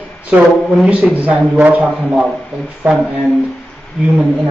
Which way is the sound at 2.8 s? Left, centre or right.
Right.